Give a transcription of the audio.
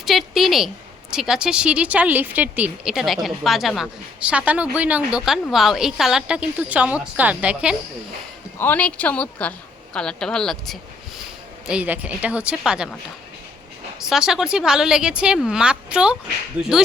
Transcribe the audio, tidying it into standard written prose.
লিফটের 3-এ, ঠিক আছে, সিঁড়ি 4 লিফটের 3। এটা দেখেন পাজামা, 97 নং দোকান। ওয়াও, এই কালারটা কিন্তু চমৎকার, দেখেন অনেক চমৎকার কালারটা, ভালো লাগছে। এই দেখেন, এটা হচ্ছে পাজামাটা। আশা করছি ভালো লেগেছে। মাত্র।